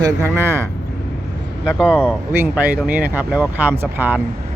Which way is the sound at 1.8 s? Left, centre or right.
Centre.